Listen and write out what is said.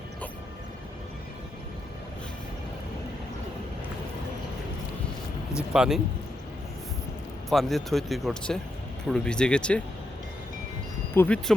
এই যে পানি, পানিতে থই থই করছে, পুরো ভিজে গেছে। পবিত্র।